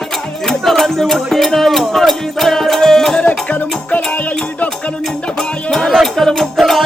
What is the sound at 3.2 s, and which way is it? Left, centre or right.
Music, left.